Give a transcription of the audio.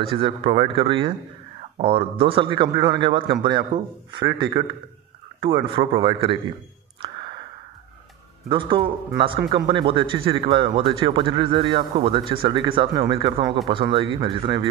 चीज़ें प्रोवाइड कर रही है और 2 साल की कंप्लीट होने के बाद कंपनी आपको free ticket to and fro provide करेगी। दोस्तों, नास्कम कंपनी बहुत अच्छी अच्छी रिक्वायरमेंट, बहुत अच्छी अपॉर्चुनिटीज दे रही है आपको, बहुत अच्छी सैलरी के साथ में। उम्मीद करता हूँ आपको पसंद आएगी। मेरे जितने।